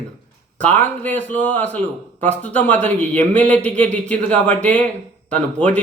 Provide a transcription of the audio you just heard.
కాంగ్రెస్లో అసలు ప్రస్తుతం అతనికి ఎమ్మెల్యే టికెట్ ఇచ్చింది కాబట్టి తను పోటీ.